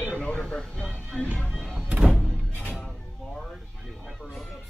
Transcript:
An order for large pepperoni.